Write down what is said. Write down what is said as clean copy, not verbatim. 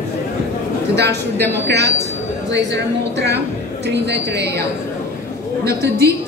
Të dashur demokratë, vëllezër e motra, të rinj dhe të reja. Në këtë ditë.